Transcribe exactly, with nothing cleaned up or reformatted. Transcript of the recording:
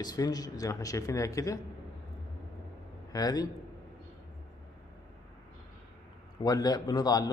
الاسفنج زي ما إحنا شايفينها كده هذه، ولا بنضع.